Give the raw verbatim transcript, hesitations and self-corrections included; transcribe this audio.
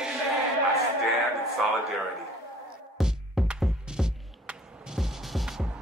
I stand in solidarity.